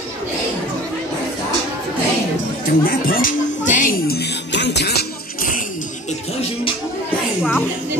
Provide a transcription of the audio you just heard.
Wow.